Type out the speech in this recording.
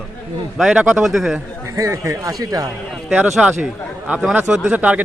ভাই এটা কত বলতেছে? 80 টাকা। 1380। আপনি মানে 1400 টার্গেট।